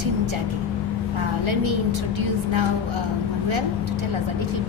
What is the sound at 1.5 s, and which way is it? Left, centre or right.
Speech, right.